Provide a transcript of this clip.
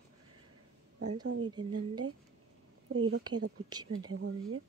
완성이 됐는데 이렇게 해서 붙이면 되거든요.